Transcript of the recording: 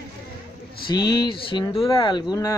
Sí, sin duda alguna.